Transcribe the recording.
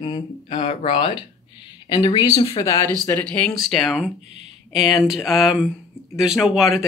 Rod. And the reason for that is that it hangs down and there's no water that